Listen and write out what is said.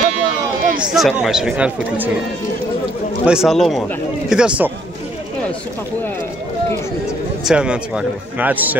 26300. الله يسهل الأمور. كي داير السوق؟ السوق أخويا كاين شوية الثمن تبارك الله مع هاد الشتا.